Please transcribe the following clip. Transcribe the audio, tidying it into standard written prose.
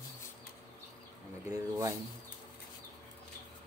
Nagre-rewind.